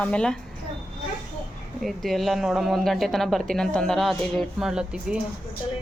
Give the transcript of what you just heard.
ಆಮೇಲೆ ಇದು ಎಲ್ಲ ನೋಡಮ್ಮ, 1 ಗಂಟೆ ತನಕ ಬರ್ತೀನಿ ಅಂತಂದಾರ, ಅದೇ ವೇಟ್ ಮಾಡ್ಲತ್ತೀವಿ.